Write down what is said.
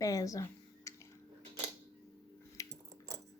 Beyazı.